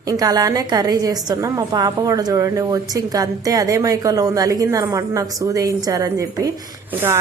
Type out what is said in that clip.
ఇంకా అలానే కర్రీ చేస్తున్నా. మా పాప కూడా చూడండి వచ్చి ఇంకా అంతే అదే మైకంలో ఉంది, అలిగిందనమాట నాకు సూది వేయించారని చెప్పి. ఇంకా.